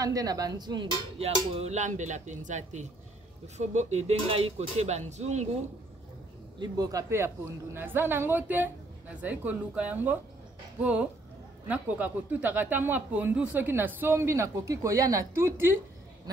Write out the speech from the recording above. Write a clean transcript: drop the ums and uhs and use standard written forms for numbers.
Nde na banzungu ya kolambela mpenza te, ifo bo ede ngai kote banzungu liboka mpe ya pondu naza nango te, nazali koluka yango mpo nakoka kotutaka ata mwa pondu. Soki nasombi, nakoki koya na tuti.